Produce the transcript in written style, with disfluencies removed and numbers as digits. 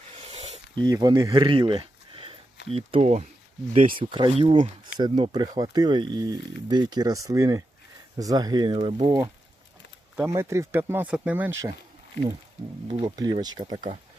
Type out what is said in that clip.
І вони гріли. І то десь у краю все одно прихватили, і деякі рослини загинули. Бо там метрів 15, не менше, ну, було плівочка така.